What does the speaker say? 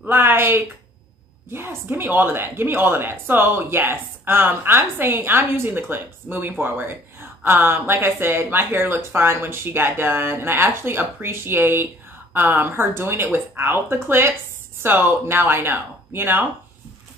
Like, yes, give me all of that. Give me all of that. So yes, I'm saying I'm using the clips moving forward. Like I said, my hair looked fine when she got done, and I actually appreciate her doing it without the clips. So now I know, you know?